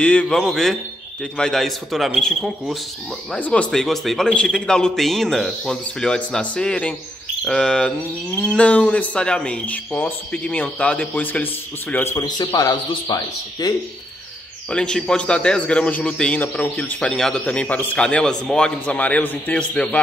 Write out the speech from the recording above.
E vamos ver o que que vai dar isso futuramente em concursos. Mas gostei, gostei. Valentim, tem que dar luteína quando os filhotes nascerem? Não necessariamente. Posso pigmentar depois que os filhotes forem separados dos pais, ok? Valentim, pode dar 10 gramas de luteína para 1 kg de farinhada também para os canelas, mognos, amarelos, intensos,